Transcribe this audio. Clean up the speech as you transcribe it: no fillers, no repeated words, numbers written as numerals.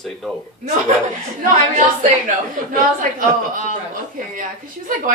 Say no. No. See what happens. No, I mean Just say no. No, I was like, "Oh, okay, yeah," cuz she was like going.